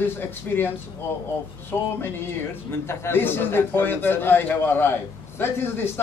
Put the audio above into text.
This experience of so many years, this is the point that I have arrived. That is the